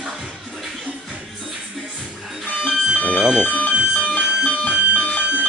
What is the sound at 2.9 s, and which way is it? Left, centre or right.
Music, left.